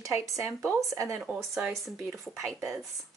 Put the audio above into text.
Tape samples and then also some beautiful papers.